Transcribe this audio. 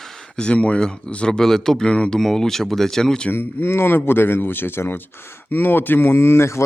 Зимою зробили топливну, думав, лучше буде тягнути. Ну, не буде він лучше тягнути. Ну, от йому не хватає.